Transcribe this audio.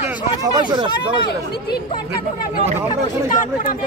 সবাই সরে আসছে, সবাই সরে আসছে। উনি 3 ঘন্টা ধরে আমি অপেক্ষা করছি, তারপর আমি।